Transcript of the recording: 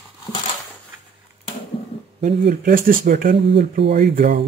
When we will press this button, we will provide ground.